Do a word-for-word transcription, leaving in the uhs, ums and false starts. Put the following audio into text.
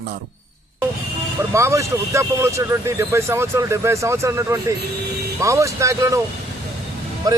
మరి మావోయిస్టులు వృద్ధాప్యంలో వచ్చినటువంటి డెబ్బై సంవత్సరాలు డెబ్బై సంవత్సరాలు ఉన్నటువంటి మావోయిస్ట్ నాయకులను. మరి.